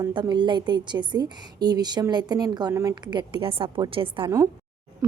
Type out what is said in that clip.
సొంతం ఇల్లు అయితే ఇచ్చేసి, ఈ విషయంలో అయితే నేను గవర్నమెంట్కి గట్టిగా సపోర్ట్ చేస్తాను.